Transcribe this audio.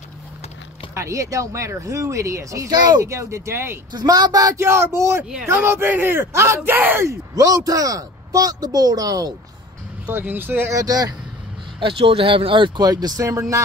It don't matter who it is. He's ready to go today. This is my backyard, boy. Yeah. Come up in here. I dare you. Roll Tide. Fuck the Bulldogs. Fucking, you see that right there? That's Georgia having an earthquake December 9th.